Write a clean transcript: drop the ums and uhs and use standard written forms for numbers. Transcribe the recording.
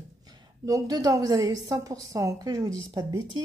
Donc dedans, vous avez 100%, que je vous dise pas de bêtises.